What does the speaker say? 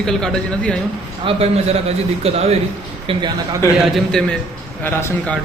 Medical card હજી નથી આવ્યું. આ ભાઈમાં જરાક હજી દિક્કત આવેલી, કેમ કે આના કાગળિયા જેમ તેમ રાશન કાર્ડ.